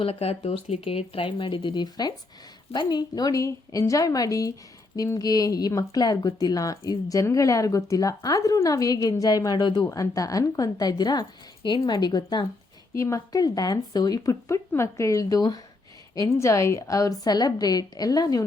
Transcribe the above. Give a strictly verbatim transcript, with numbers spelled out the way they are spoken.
ಮೂಲಕ ತೋರಿಸ್ಲಿಕ್ಕೆ ಟ್ರೈ ಮಾಡಿದ್ದೀನಿ ಫ್ರೆಂಡ್ಸ್. ಬನ್ನಿ, ನೋಡಿ, ಎಂಜಾಯ್ ಮಾಡಿ. ನಿಮಗೆ ಈ ಮಕ್ಳು ಯಾರು ಗೊತ್ತಿಲ್ಲ, ಈ ಜನಗಳು ಯಾರು ಗೊತ್ತಿಲ್ಲ, ಆದರೂ ನಾವು ಹೇಗೆ ಎಂಜಾಯ್ ಮಾಡೋದು ಅಂತ ಅನ್ಕೊತಾ ಇದ್ದೀರಾ? ಏನು ಮಾಡಿ ಗೊತ್ತಾ? ಈ ಮಕ್ಕಳ ಡ್ಯಾನ್ಸು, ಈ ಪುಟ್ ಪುಟ್ಟ ಮಕ್ಕಳದು ಎಂಜಾಯ್, ಅವ್ರ ಸೆಲೆಬ್ರೇಟ್ ಎಲ್ಲ ನೀವು.